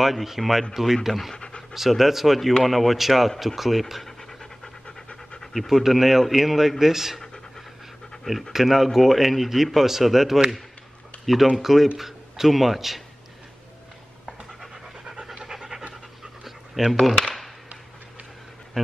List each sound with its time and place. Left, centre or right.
0.0 s speech: centre
1.3 s speech: left
1.7 s speech: centre
4.0 s pant: centre
5.4 s speech: centre
8.2 s speech: centre
15.3 s pant: centre
16.4 s dog: centre